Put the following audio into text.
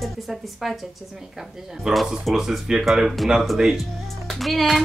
Că te satisface acest make-up deja. Vreau să-ți folosesc fiecare unealtă de aici. Bine!